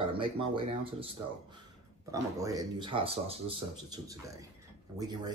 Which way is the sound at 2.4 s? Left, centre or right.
Centre.